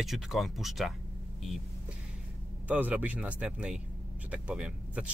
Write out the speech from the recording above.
Leciutko on puszcza i to zrobi się na następnej, że tak powiem, za